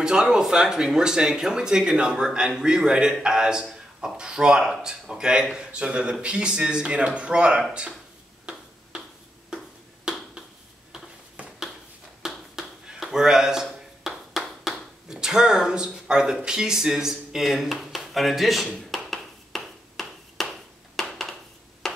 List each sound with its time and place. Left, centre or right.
0.0 s a man's voice: centre
8.5 s finger snapping: centre
12.2 s finger snapping: centre
13.7 s a sound: centre
15.0 s speech: centre
19.0 s a sound: centre
21.8 s finger snapping: centre